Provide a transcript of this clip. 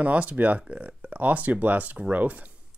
On osteoblast growth.